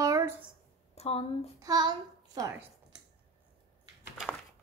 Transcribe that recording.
Turn. Turn first.